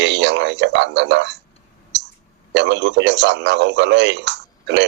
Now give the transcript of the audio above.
อีหยังให้จักอันนะ อย่ามันหลุดไปจังซั่นนะ ผมก็เลย